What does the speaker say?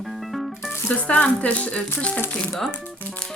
Dostałam też coś takiego.